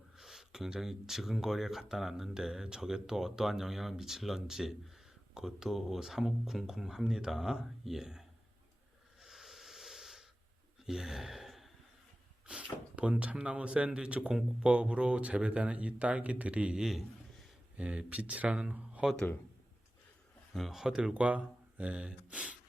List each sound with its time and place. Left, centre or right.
0.2 s speech: centre
9.2 s wheeze: centre
10.8 s gasp: centre
12.5 s a sound: right
13.0 s speech: right
20.7 s speech: centre
21.1 s speech: right